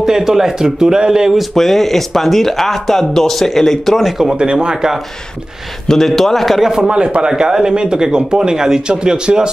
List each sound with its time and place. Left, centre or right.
0.0 s a man's voice: centre
1.5 s speech: centre
4.0 s a man's voice: centre
4.4 s a man's voice: right
5.9 s speech: centre
6.6 s a man's voice: centre
6.9 s a man's voice: right